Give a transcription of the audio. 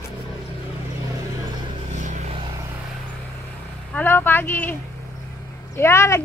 Halo, pagi. Ya, lagi.